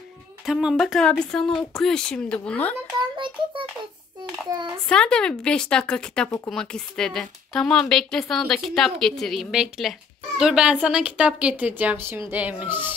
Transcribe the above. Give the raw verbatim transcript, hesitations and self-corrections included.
Tamam bak abi sana okuyor şimdi bunu. Anne ben de kitap istedim. Sen de mi beş dakika kitap okumak istedin? Tamam bekle, sana da kitap getireyim, bekle. Dur ben sana kitap getireceğim şimdi Emir.